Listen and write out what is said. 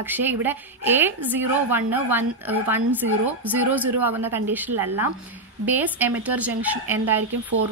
പക്ഷേ ഇവിടെ A 0 1 1 1 0 0 0 ആവുന്ന കണ്ടീഷനിലെല്ലാം base emitter junction എന്തായിരിക്കും?